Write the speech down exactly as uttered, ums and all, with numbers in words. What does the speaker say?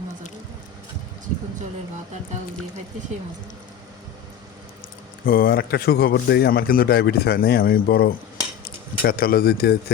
মজা লাগে। চিকন চালের ভাত আর ডাল দিয়ে খাইতে সেই মজা লাগে। ও, আর একটা সুখবর দেই, আমার কিন্তু ডায়াবেটিস হয় নাই। আমি বড় প্যাথোলজিতে।